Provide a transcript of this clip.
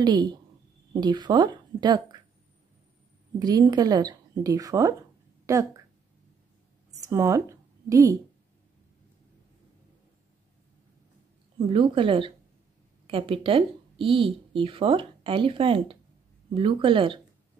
D, D for duck. Green color, D for duck. Small d. Blue color, capital E, E for elephant. Blue color.